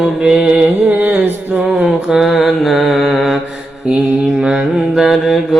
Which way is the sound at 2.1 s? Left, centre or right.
Centre.